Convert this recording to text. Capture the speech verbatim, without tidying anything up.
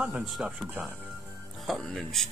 Hunting and stuff sometime. Hunting and